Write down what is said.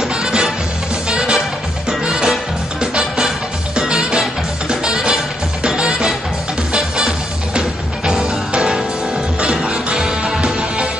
(no speech)